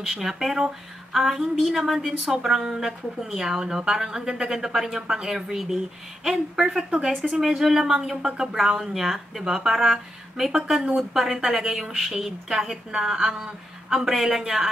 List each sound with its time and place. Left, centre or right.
0.0 s a woman's voice: centre
7.1 s a woman's voice: centre